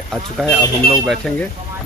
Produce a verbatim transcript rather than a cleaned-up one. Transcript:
आ चुका है, अब हम लोग बैठेंगे।